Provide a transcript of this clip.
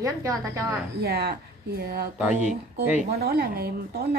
Dám cho người ta cho. Dạ thì cô cũng có nói là ngày tối.